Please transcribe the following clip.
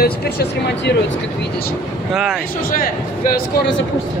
Теперь сейчас ремонтируется, как видишь. Видишь, уже скоро запустят.